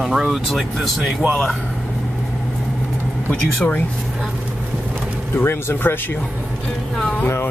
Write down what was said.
On roads like this in Iguala. Would you, sorry? No. The rims impress you? No. No,